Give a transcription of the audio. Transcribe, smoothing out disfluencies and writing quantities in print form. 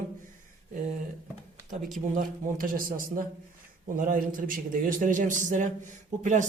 Tabii ki bunlar montaj esnasında bunları ayrıntılı bir şekilde göstereceğim sizlere. Bu plastik.